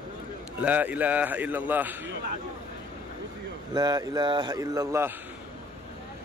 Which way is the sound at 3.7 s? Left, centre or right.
Centre.